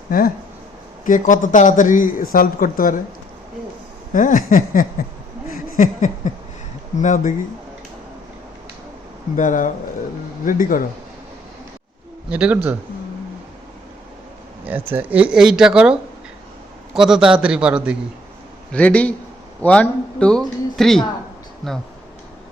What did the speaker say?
হ্যাঁ, কে কত তাড়াতাড়ি সলভ করতে পারে। হ্যাঁ, নাও দেখি, দাঁড়াও, রেডি করো। এটা করছো? আচ্ছা, এইটা করো, কত তাড়াতাড়ি পারো দেখি। রেডি, 1 2 3, নাও।